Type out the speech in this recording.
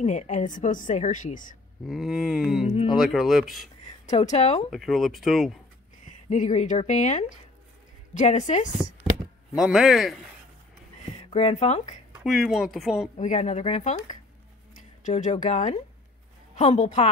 It, and it's supposed to say Hershey's. I like her lips. Toto. I like her lips too. Nitty Gritty Dirt Band. Genesis. My man. Grand Funk. We want the funk. We got another Grand Funk. JoJo Gunne. Humble Pie.